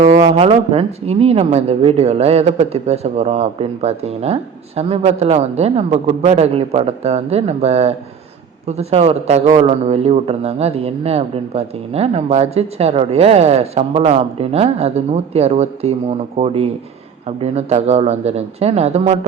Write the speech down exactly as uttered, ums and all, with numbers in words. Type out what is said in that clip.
Hello friends, இனி நம்ம இந்த வீடியோவில் எதை பற்றி பேச போகிறோம் அப்படின்னு பார்த்தீங்கன்னா, சமீபத்தில் வந்து நம்ம good bad ugly படத்தை வந்து நம்ம புதுசாக ஒரு தகவல் ஒன்று வெளியிட்டிருந்தாங்க. அது என்ன அப்படின்னு பார்த்தீங்கன்னா, நம்ம அஜித் சாரோடைய சம்பளம் அப்படின்னா அது நூற்றி அறுபத்தி மூணு கோடி அப்படின்னு தகவல் வந்துருந்துச்சு. அது மட்டும்.